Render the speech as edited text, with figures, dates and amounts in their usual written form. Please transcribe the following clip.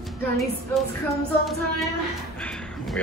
Johnny spills crumbs all the time. We